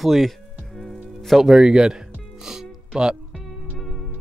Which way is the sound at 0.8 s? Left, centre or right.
Centre.